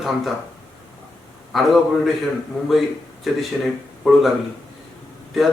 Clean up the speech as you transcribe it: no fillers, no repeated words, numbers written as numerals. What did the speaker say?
थांबता Adgaon police station मुंबईच्या दिशेने पळू लागली. त्या.